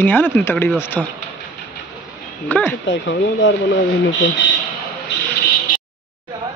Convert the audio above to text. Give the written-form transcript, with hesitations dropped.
यार इतनी तगड़ी व्यवस्था। तहखानादार बना देने पर।